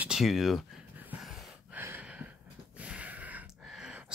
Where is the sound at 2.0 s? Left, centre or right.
Right.